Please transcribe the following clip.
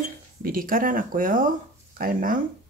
미리 깔아놨고요. 깔망.